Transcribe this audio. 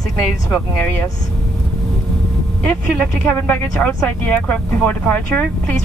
Designated smoking areas. If you left your cabin baggage outside the aircraft before departure, please.